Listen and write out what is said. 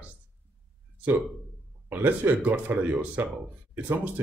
So, unless you're a godfather yourself, it's almost